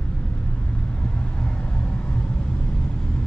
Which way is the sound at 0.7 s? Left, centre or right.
Left.